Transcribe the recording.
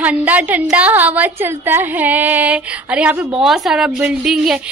ठंडा ठंडा हवा चलता है। और यहाँ पे बहुत सारा बिल्डिंग है।